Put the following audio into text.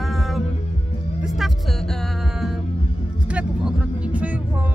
Wystawcy sklepów ogrodniczych, bo